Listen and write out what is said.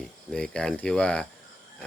ในการที่ว่า